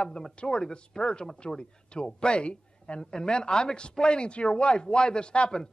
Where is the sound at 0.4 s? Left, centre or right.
Left.